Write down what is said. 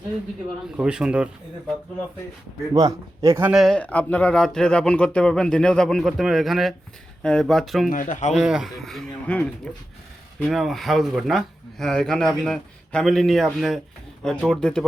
খুবই সুন্দর। বাহ, এখানে আপনারা রাত্রে যাপন করতে পারবেন, দিনেও যাপন করতে পারবেন। এখানে বাথরুম, এটা house premium house boat না? হ্যাঁ, এখানে আপনার ফ্যামিলি নিয়ে আপনি ট্যুর দিতে।